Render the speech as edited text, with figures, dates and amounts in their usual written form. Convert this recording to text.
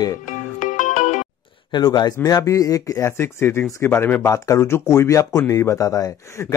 Hello guys, मैं अभी एक ऐसे सेटिंग्स के बारे में बात करूं जो कोई भी आपको नहीं बताता है।